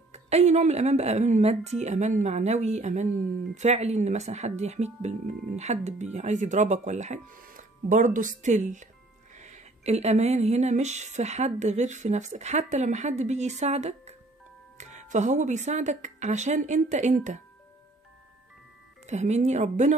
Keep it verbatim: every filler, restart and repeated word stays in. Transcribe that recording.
اي نوع من الأمان بقى، أمان مادي، أمان معنوي، أمان فعلي، ان مثلا حد يحميك من حد عايز يضربك ولا حاجة، برضه still الأمان هنا مش في حد غير في نفسك. حتى لما حد بيجي يساعدك فهو بيساعدك عشان انت انت فاهميني؟ ربنا.